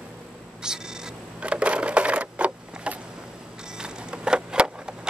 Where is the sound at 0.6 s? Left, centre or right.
Centre.